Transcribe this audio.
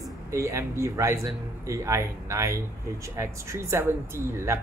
AMD Ryzen AI 9 HX370 laptop.